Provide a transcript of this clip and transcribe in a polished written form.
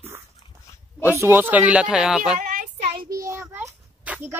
और सुबह का विला था यहाँ पर। स्टाइल भी है यहाँ पर।